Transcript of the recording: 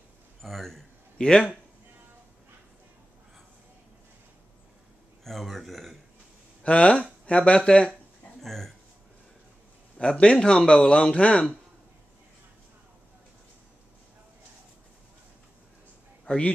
Are you? Yeah. How about that? Huh? How about that? Yeah. I've been Tombo a long time. Are you